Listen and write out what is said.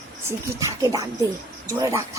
শিগগির ঠাকে ডাক দে, জোরে ডাক।